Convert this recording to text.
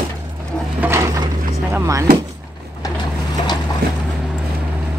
Sarap manis.